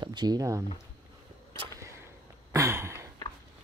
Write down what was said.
Thậm chí là.